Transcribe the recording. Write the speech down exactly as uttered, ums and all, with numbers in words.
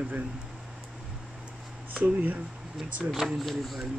So we have two point seven in the revalue.